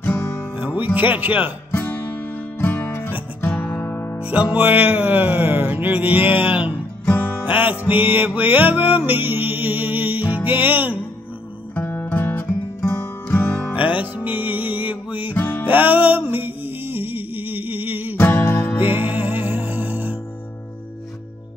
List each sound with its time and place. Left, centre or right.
0.7 s music: right
1.7 s music: left
4.2 s music: centre
11.7 s music: left
13.7 s music: right
15.3 s music: left
15.6 s music: right
18.1 s music: left
18.8 s music: right